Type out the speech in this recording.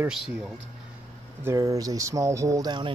They're sealed. There's a small hole down in